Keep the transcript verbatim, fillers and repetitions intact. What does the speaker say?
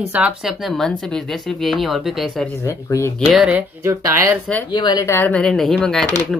हिसाब से अपने मन से भेज दिया। सिर्फ यही नहीं, और भी कई सारी चीजें। देखो ये गियर है, जो टायर्स है, ये वाले टायर मैंने नहीं मंगाए थे, लेकिन।